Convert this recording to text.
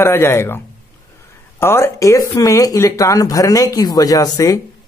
भरा जाएगा और F में इलेक्ट्रॉन भरने की वजह से।